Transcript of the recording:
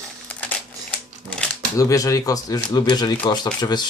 Lub jeżeli koszt przewyższa.